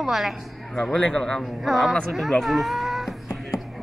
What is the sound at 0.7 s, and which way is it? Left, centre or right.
Speech, centre.